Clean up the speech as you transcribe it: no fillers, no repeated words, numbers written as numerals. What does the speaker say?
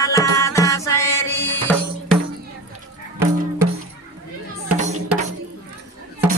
दशैरी।